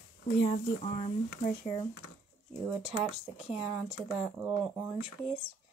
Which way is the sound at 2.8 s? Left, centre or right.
Centre.